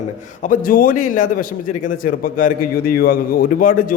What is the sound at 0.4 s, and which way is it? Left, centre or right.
A man's voice, left.